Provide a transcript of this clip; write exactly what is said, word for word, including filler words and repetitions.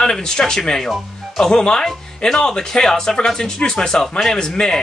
Of instruction manual. Oh, who am I? In all the chaos, I forgot to introduce myself. My name is May.